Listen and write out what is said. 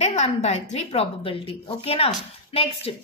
1/3 probability. ఓకేనా? Next.